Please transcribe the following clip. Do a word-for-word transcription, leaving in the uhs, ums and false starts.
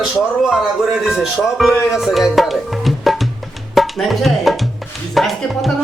সর্বহারা করে দিছে, সব লয়ে গেছে একবারে। নাইম সাহেব, আজকে প্রতারণা।